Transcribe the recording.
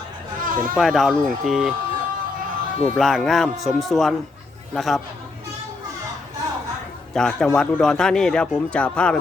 เป็นควายดาวรุ่งที่ รูปร่างงามสมส่วนนะครับ จากจังหวัดอุดรธานีเดี๋ยวผมจะพาไป